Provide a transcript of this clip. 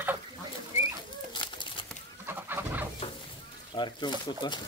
Артем что-то.